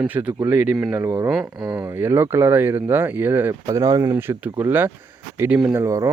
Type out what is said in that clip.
நிமிஷத்துக்குள்ளே இடி மின்னல் வரும். எல்லோ கலராக இருந்தால் 14 நிமிஷத்துக்குள்ளே இடி மின்னல் வரும்.